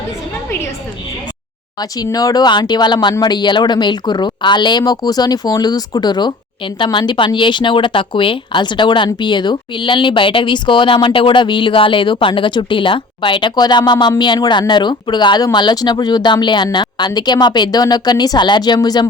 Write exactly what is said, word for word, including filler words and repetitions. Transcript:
Busy, మనం వీడియోస్తో busy. మా చిన్నోడు, ఆంటీ వాళ్ళ మన్మడు ఇయ్యాల కూడా మేల్కుర్రు. వాళ్ళేమో కూసోని ఫోన్లు చూసుకుంటుర్రు. ఎంతమంది పని చేసినా కూడా తక్కువే, అలసట కూడా అనిపించదు. పిల్లల్ని బయటకు తీసుకోదామంటే కూడా వీలు కాలేదు పండుగ చుట్టీలా. బయటకు పోదామా మమ్మీ అని కూడా అన్నారు. ఇప్పుడు కాదు, మళ్ళీ వచ్చినప్పుడు చూద్దాంలే అన్న. అందుకే మా పెద్దోన్నొక్కరిని సలార్జంగ్ మ్యూజియం.